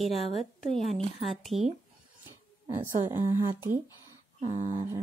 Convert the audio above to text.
ऐरावत यानी हाथी, हाथी। और।